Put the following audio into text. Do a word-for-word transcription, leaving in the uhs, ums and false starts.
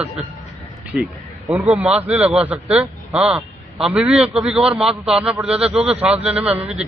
ठीक। उनको मास्क नहीं लगवा सकते। हाँ, हमें भी कभी कभार मास्क उतारना पड़ जाता है क्योंकि सांस लेने में हमें भी दिक्कत।